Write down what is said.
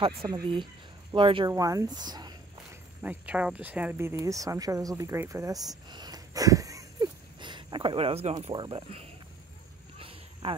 Cut some of the larger ones. My child just handed me these, so I'm sure those will be great for this. Not quite what I was going for, but I